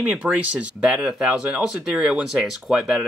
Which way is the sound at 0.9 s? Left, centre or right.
Centre.